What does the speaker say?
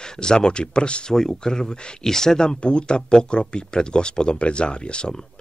Zamoči prst svoj u krv i 7 puta pokropi pred Gospodom pred zavjesom.